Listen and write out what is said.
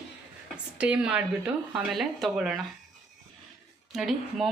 Steam ಮಾಡಿಬಿಟ್ಟು ಆಮೇಲೆ ತೊಗೊಳ್ಳೋಣ. ನೋಡಿ.